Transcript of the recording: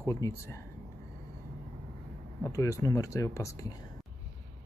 Chłodnicy. A tu jest numer tej opaski.